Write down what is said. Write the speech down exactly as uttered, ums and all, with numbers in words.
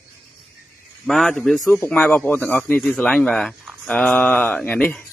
បាទជម្រាបសួរពុកម៉ែបងប្អូនទាំងអស់គ្នាទីស្រឡាញ់បាទអឺថ្ងៃនេះ។